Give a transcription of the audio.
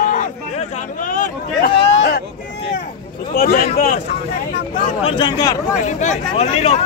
Super Jankar, super Jankar.